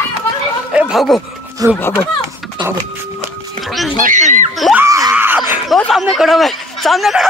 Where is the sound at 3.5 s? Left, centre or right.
Centre.